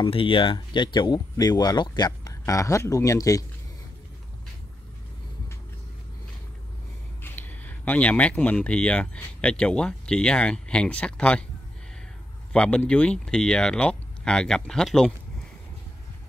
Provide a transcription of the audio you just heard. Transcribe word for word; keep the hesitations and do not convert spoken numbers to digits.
Thì gia chủ đều lót gạch à, hết luôn nha anh chị. Ở nhà mát của mình thì gia chủ chỉ hàng sắt thôi, và bên dưới thì lót à, gạch hết luôn.